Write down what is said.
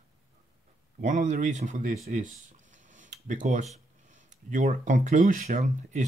One of the reasons for this is because your conclusion is